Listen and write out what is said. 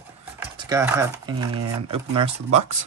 Let's go ahead and open the rest of the box.